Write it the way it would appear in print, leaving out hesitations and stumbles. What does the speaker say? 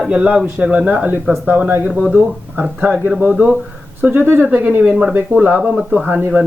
ಎಲ್ಲ ವಿಷಯಗಳನ್ನು ಅಲ್ಲಿ ಪ್ರಸ್ತಾವನೆ ಆಗಿರ್ಬೋದು, ಅರ್ಥ ಆಗಿರ್ಬೋದು. ಸೊ ಜೊತೆ ಜೊತೆಗೆ ನೀವೇನು ಮಾಡಬೇಕು? ಲಾಭ ಮತ್ತು ಹಾನಿಗಳನ್ನು.